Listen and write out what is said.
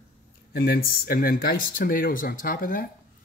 And then diced tomatoes on top of that.